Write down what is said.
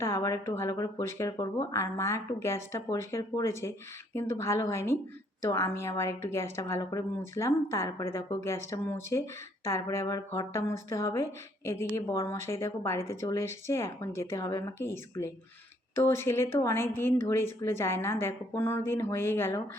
আবার একটু ভালো করে পরিষ্কার করব। আর মা একটু গ্যাসটা পরিষ্কার করেছে, কিন্তু ভালো হয়নি। তো আমি আবার একটু গ্যাসটা ভালো করে মুছলাম। তারপরে দেখো গ্যাসটা মুছে তারপরে আবার ঘরটা মুছতে হবে। এদিকে বরমশাই দেখো বাড়িতে চলে এসেছে, এখন যেতে হবে আমাকে স্কুলে। তো ছেলে তো অনেক দিন ধরে স্কুলে যায় না, দেখো 15 দিন হয়ে গেল।